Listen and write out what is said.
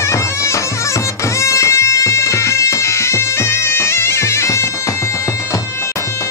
(no speech)